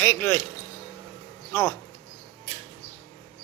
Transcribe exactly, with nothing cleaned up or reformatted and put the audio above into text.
เอกเลย เนาะ.